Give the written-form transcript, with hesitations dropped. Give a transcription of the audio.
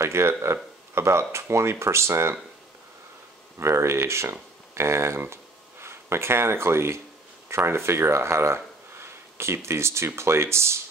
I get about 20% variation, and mechanically trying to figure out how to keep these two plates